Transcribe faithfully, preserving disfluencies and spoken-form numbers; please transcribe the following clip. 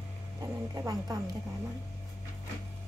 Cho nên các bạn cầm cho thoải mái.